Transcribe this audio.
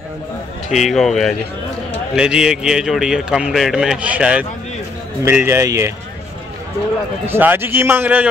ठीक हो गया जी। ले जी, एक ये जोड़ी है, कम रेट में शायद मिल जाए ये। साजी की मांग रहे हो?